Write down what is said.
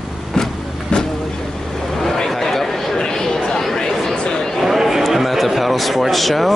Packed up. I'm at the Paddlesports Show.